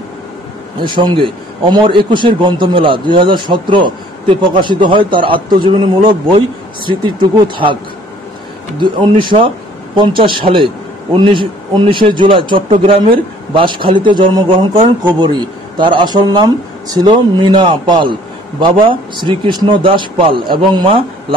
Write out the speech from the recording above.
সঙ্গে। অমর একুশের গ্রন্থমেলা 2017-তে প্রকাশিত হয় তার আত্মজীবনীমূলক বই স্মৃতিটুকু থাক। 1950 সালে 19শে জুলাই চট্টগ্রামের বাঁশখালীতে জন্মগ্রহণ করেন কবরী। তার আসল নাম ছিল মিনা পাল। বাবা শ্রীকৃষ্ণ দাস পাল এবং মা।